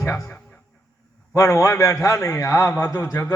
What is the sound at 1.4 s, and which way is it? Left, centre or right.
A man's voice, left.